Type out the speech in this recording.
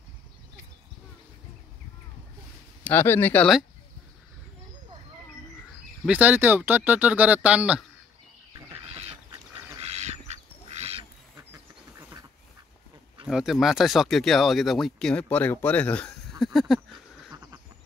आफै निकाल है बिस्तारै, त्यो टट टट गरेर तान्न। त्यो माछै सक्यो क्या, अघि त उहीँ के परेको परेको।